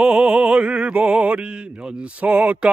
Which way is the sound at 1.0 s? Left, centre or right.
Right.